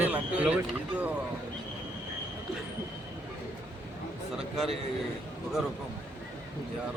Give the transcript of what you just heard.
ಇದು ಸರ್ಕಾರಿ ಬಗರ್ ಹುಕುಂ ಯಾರು.